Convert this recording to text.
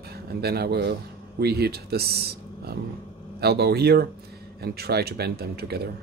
And then I will reheat this elbow here and try to bend them together.